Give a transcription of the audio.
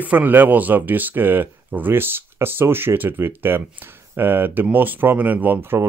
Different levels of this risk associated with them. The most prominent one probably